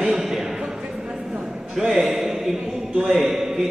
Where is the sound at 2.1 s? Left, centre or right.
Centre.